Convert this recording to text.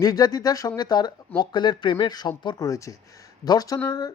নির্যাতিতার সঙ্গে তার মক্কেলের প্রেমের সম্পর্ক রয়েছে। ধর্ষণের।